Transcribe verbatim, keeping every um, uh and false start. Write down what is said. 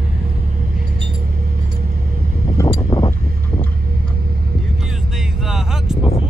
You've used these uh, hooks before.